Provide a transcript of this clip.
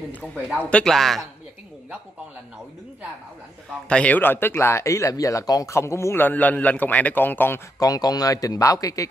Thì con về đâu? Tức là bây giờ cái nguồn gốc của con là nội đứng ra bảo lãnh cho con. Thầy hiểu rồi, tức là ý là bây giờ là con không có muốn lên công an để con trình báo cái.